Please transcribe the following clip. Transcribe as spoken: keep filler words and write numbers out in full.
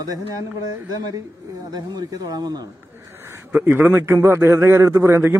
അദ്ദേഹം ഞാനിവിടെ ഇതേമാതിരി അദ്ദേഹം ഒരിക്കൽ തൊഴാൻ വന്നതാണ്. ഇവിടെ നിൽക്കുമ്പോൾ അദ്ദേഹത്തിന്റെ കാര്യം എടുത്ത് പറയാണ്ടിരിക്കും.